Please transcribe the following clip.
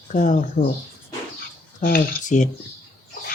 96 97